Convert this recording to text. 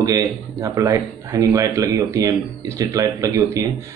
गए, जहाँ पर light, hanging light लगी होती हैं, स्ट्रीट लाइट लगी होती हैं।